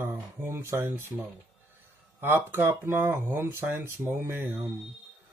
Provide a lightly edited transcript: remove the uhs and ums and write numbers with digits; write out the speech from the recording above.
Home science Mau, आपका अपना home science Mau में हम।